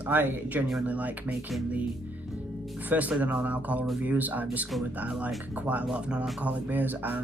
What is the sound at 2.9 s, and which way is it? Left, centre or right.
Speech, right.